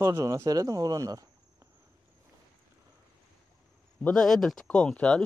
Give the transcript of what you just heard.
Motorjygyna serediň oglanlar. Bu da edil Tikoňky ýaly.